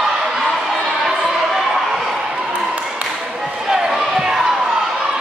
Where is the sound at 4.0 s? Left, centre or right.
Centre.